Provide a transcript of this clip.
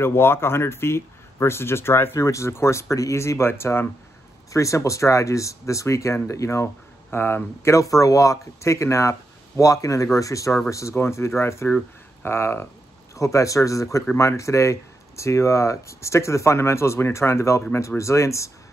To walk 100 feet versus just drive through, which is of course pretty easy, but three simple strategies this weekend, get out for a walk, take a nap, walk into the grocery store versus going through the drive-through. Hope that serves as a quick reminder today to stick to the fundamentals when you're trying to develop your mental resilience.